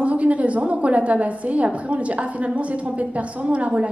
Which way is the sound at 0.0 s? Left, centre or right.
Right.